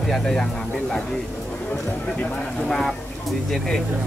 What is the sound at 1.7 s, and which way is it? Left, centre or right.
Speech, left.